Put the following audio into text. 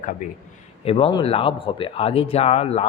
দেখাবে এবং লাভ হবে। আগে যা লাভ।